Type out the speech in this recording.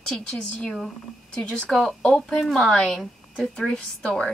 Teaches you to just go open mind to thrift store.